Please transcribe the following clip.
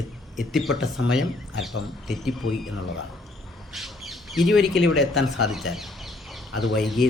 എത്തിപ്പെട്ട സമയം അല്പം തെറ്റിപ്പോയി എന്നുള്ളതാണ്. ഇനിയൊരിക്കലും ഇവിടെ എത്താൻ സാധിച്ചാൽ അത് വൈകിയേ.